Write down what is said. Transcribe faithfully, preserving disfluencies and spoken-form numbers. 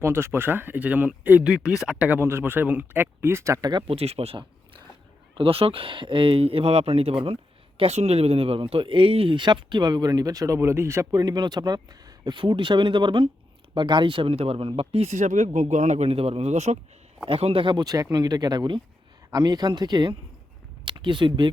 পঞ্চাশ পয়সা। এই যে যেমন এই দুই পিস আট টাকা পঞ্চাশ পয়সা এবং এক পিস চার টাকা পঁচিশ পয়সা। তো দর্শক, এই এভাবে আপনারা নিতে পারবেন, cash on delivery নিতে পারবেন। তো এই হিসাব কীভাবে করে নেবেন সেটাও বলে দিই। হিসাব করে নেবেন হচ্ছে আপনার ফুট হিসাবে নিতে পারবেন বা গাড়ি হিসাবে নিতে পারবেন বা পিস হিসাবে গণনা করে নিতে পারবেন। তো দর্শক, এখন দেখা হচ্ছে এক নং ইটের ক্যাটাগরি। আমি এখান থেকে কিছু ইট বের।